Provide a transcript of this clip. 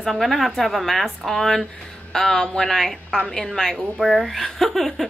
I'm gonna have to have a mask on when I'm in my Uber.